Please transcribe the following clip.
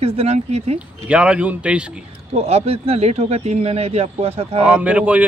किस दिनांक की थी? 11 जून 23 की। तो आप इतना लेट हो गए, 3 महीने, यदि आपको ऐसा था। हाँ, मेरे को।